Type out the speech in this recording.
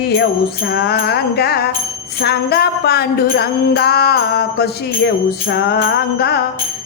येऊ सांगा, सांगा पांडुरंगा, कशी येऊ सांगा.